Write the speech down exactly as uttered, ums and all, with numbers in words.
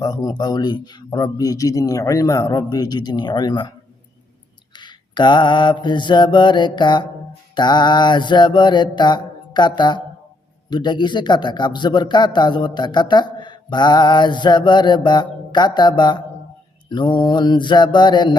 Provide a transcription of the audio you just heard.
يفقهوا قولي. ربي زدني علما، ربي زدني علما. Calf জবর কা, তা জবর তা, কাতা। দুটা কি হইছে? কাতা। কাফ জবর কা, তা জবর তা, কাতা। বা জবর বা, কাতা বা। নুন জবর।